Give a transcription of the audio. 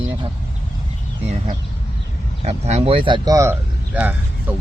นี่นะครับ นี่นะครับ ครับทางบริษัทก็ ส่ง